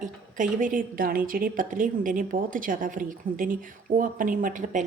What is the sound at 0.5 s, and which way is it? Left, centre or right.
A woman's voice, right.